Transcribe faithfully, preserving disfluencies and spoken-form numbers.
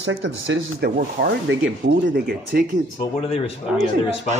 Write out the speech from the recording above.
Sector, the citizens that work hard, they get booted, they get tickets. But what are they? Resp- I mean, are they responding?